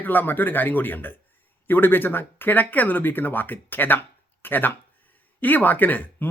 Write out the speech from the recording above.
മറ്റൊരു കാര്യം കൂടിയുണ്ട്. ഇവിടെ ഉപയോഗിച്ചിരുന്ന കിഴക്ക് എന്ന് ഉപയോഗിക്കുന്ന വാക്ക് ഖേദം. ഖേദം. ഈ വാക്കിന്